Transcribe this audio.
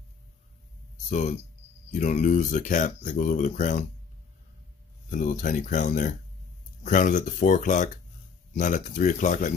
So you don't lose the cap that goes over the crown. The little tiny crown there. Crown is at the 4 o'clock, not at the 3 o'clock like